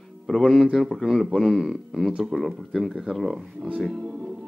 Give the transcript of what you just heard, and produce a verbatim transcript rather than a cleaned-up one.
Pero bueno, no entiendo por qué no le ponen en otro color, porque tienen que dejarlo así.